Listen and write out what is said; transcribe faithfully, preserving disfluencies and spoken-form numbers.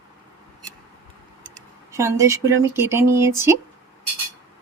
সন্দেশগুলো আমি কেটে নিয়েছি।